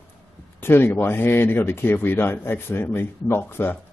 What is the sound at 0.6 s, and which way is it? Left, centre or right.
Speech, left.